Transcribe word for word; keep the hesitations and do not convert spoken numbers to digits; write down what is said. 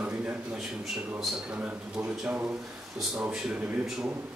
Najświętszego Sakramentu. Boże Ciało zostało w średniowieczu.